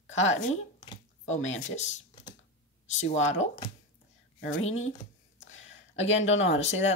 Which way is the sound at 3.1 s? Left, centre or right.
Left.